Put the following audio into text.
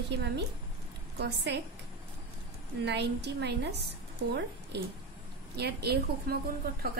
লিখিম আমি cosec 90 minus 4A। ইয়াত এ সূক্ষ্মকোণ থকা।